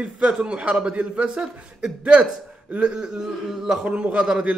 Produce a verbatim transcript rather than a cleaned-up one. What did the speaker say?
الملفات والمحاربه ديال الفساد ادات الآخر المغادرة ديال.